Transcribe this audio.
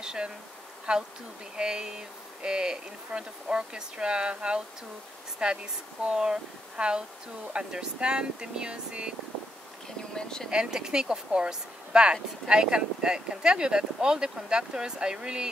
How to behave in front of orchestra, how to study score, how to understand the music. Can you mention and technique, of course. But I can tell you that all the conductors, I really